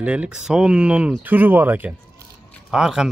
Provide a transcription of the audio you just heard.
Билелик, сонун түрү бар экен. Ар кандай.